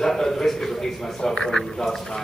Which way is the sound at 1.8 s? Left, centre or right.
Centre.